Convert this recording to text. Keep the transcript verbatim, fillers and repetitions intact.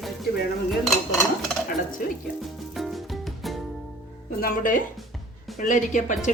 Minute വേണമെങ്കിൽ നമുക്കൊന്ന് അടച്ച് വയ്ക്കാം. നമ്മുടെ വെള്ളരിക്ക പച്ചടി.